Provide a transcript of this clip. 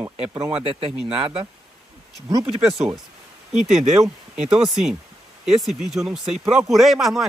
É para uma determinada grupo de pessoas. Entendeu? Então assim, esse vídeo eu não sei, procurei, mas não